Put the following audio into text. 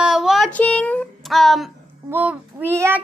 Watching. We'll react.